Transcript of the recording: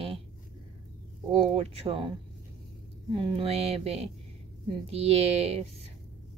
8, 9, 10.